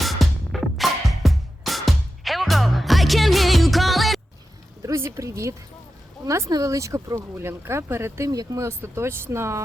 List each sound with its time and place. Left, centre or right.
0.0 s music: centre
4.8 s speech: right
8.3 s speech: right